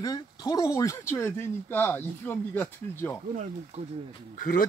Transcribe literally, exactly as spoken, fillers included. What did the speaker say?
도로 올려줘야 되니까 인건비가 들죠. 끈을 묶어줘야 되니까. 그렇죠.